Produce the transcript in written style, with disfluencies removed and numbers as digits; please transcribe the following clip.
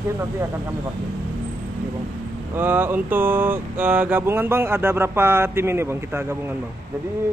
Nanti akan kami vaksin. Oke, Bang. Untuk gabungan Bang, ada berapa tim ini Bang kita gabungan Bang? Jadi